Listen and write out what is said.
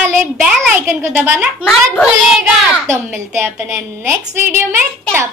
वाले bell icon को दबाना मत भूलिएगा। तो मिलते हैं अपने नेक्स्ट वीडियो में, तब।